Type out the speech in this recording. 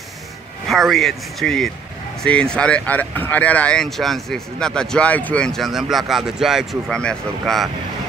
Parade Street. See, inside the other entrance, it's not a drive-through entrance, and block out the drive-through from here, so because